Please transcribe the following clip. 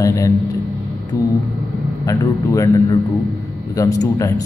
And 2 under root 2 and under root 2 becomes 2 times.